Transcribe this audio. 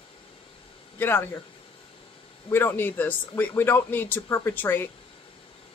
Get out of here. We don't need this. We don't need to perpetrate.